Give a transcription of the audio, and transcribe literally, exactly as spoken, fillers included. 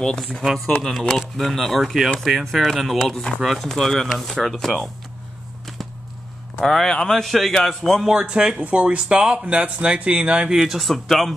Walt Disney Comics Club, then the Walt, then the R K O fanfare, then the Walt Disney Productions logo, and then the start of the film. Alright, I'm going to show you guys one more tape before we stop, and that's nineteen eighty-nine V H S of Dumbo.